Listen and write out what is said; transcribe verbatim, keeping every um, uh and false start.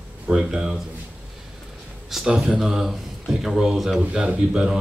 Breakdowns and stuff and uh, pick and rolls that we got to be better on.